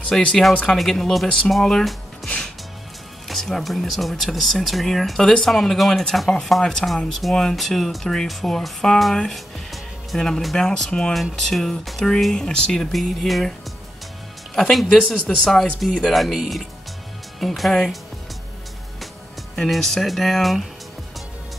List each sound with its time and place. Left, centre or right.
0.1 s speech: centre
3.3 s speech: centre
12.9 s speech: centre
14.5 s speech: centre
19.5 s speech: centre